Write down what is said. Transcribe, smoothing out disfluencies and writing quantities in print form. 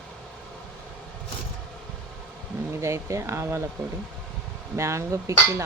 ఇదైతే ఆవాల పొడి, మ్యాంగో పికిల్.